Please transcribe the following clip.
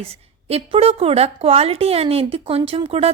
ఎప్పుడూ కూడా క్వాలిటీ అనేది కొంచెం కూడా.